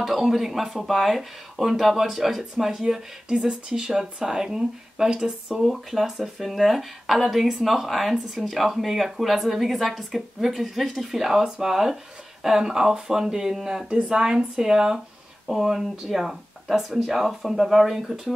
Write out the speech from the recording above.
Da unbedingt mal vorbei und da wollte ich euch jetzt mal hier dieses T-Shirt zeigen, weil ich das so klasse finde. Allerdings noch eins, das finde ich auch mega cool. Also wie gesagt, es gibt wirklich richtig viel Auswahl, auch von den Designs her und ja, das finde ich auch von Bavarian Couture.